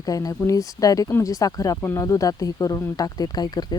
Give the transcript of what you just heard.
काही नाही. कुणीच डायरेक्ट म्हणजे साखर आपण दुधात हे करून टाकतात, काही करतात.